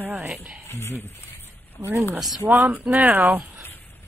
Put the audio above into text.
Right. We're in the swamp now.